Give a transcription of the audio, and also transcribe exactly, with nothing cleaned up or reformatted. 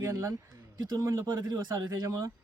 यांना. तिथून म्हणलं परत रिवर्स आलो, त्याच्यामुळं.